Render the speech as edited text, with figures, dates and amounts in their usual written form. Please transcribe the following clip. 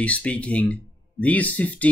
Speaking these 15